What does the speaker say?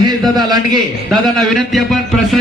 महेश दादा लांडगे दादांना विनंती, आपण प्रसाद.